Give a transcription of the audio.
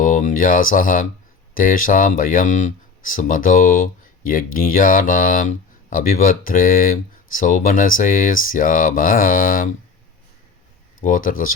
ஓம் யாசஹ தேஷாம் வயம் சுமதோ யக்ஞியானாம் அபிபத்ரே சௌமனசே ஸ்யாம. கோத்திரத்தை.